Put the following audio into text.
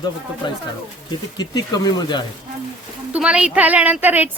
फक्त प्राइस काढा, किती किती कमीमध्ये आहे. तुम्हाला इथं आल्यानंतर रेट.